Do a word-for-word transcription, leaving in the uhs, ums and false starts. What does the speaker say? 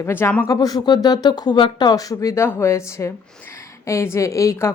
এবার জামা কাপড় শুকোতে দেওয়ার তো খুব একটা অসুবিধা হয়েছে। এই যে এই।